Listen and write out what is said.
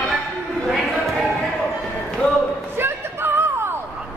Shoot the ball!